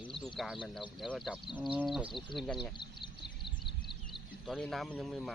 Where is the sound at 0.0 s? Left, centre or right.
Centre.